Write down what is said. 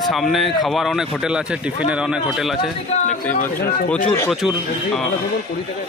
সামনে খাবার অনেক হোটেল আছে, টিফিনের অনেক হোটেল আছে, দেখতেই পাচ্ছ প্রচুর প্রচুর।